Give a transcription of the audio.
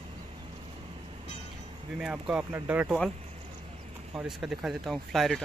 अभी मैं आपको अपना डर्ट वॉल और इसका दिखा देता हूँ फ्लाई रिटर्न।